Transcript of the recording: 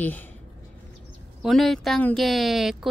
오늘 단계.